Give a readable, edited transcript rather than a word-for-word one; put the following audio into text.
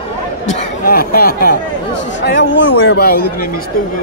Hey, I wonder where everybody was looking at me stupid.